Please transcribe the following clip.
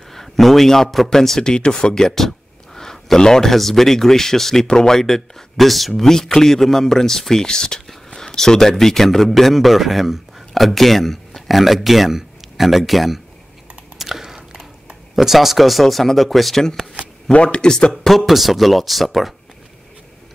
Knowing our propensity to forget, the Lord has very graciously provided this weekly remembrance feast so that we can remember Him again and again and again. Let's ask ourselves another question. What is the purpose of the Lord's Supper?